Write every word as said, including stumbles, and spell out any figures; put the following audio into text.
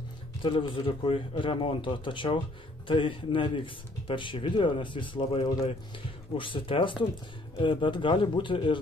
Televizoriukui remonto, tačiau tai nevyks per šį video, nes jis labai ilgai užsitęstų, bet gali būti ir.